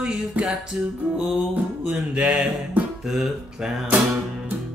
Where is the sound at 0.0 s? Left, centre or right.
Centre.